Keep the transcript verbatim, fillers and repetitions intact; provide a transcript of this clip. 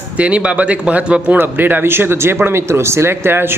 તેની બાબતે એક મહત્વપૂર્ણ અપડેટ આવી છે. તો જે પણ મિત્રો સિલેક્ટ થયા છે.